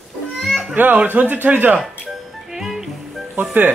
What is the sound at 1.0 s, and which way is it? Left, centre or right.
Speech, right.